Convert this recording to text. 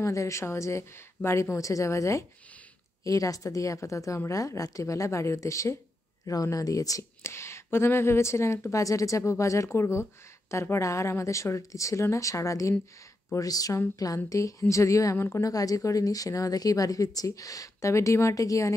আমাদের সহজে বাড়ি পৌঁছে যাওয়া যায়। এই রাস্তা দিয়ে আপাতত আমরা রাত্রিবেলা বাড়ির উদ্দেশ্যে রওনা দিয়েছি। প্রথমে ভেবেছিলাম একটু বাজারে যাব, বাজার করব, তারপর আর আমাদের শরীর দিচ্ছিল না। সারাদিন পরিশ্রম, ক্লান্তি, যদিও এমন কোনো কাজই করিনি, সিনেমা দেখেই বাড়ি ফিরছি। তবে ডিমার্টে গিয়ে অনেক।